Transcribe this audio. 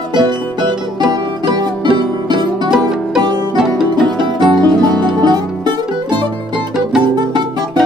(no speech)